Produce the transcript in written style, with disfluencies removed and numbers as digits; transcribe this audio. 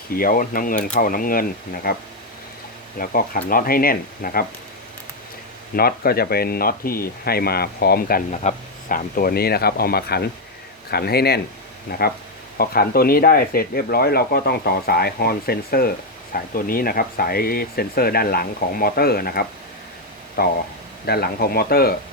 ขียวน้ำเงินเข้าน้ำเงินนะครับ แล้วก็ขันน็อตให้แน่นนะครับ น็อตก็จะเป็นน็อตที่ให้มาพร้อมกันนะครับ3ตัวนี้นะครับ เอามาขันให้แน่นนะครับ พอขันตัวนี้ได้เสร็จเรียบร้อยเราก็ต้องต่อสาย Hall sensor สายตัวนี้นะครับ สายเซนเซอร์ด้านหลังของมอเตอร์นะครับ ต่อด้านหลังของมอเตอร์